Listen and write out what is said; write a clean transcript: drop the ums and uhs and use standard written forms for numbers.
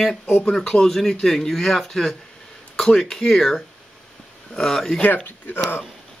Can't open or close anything. You have to click here. You have to.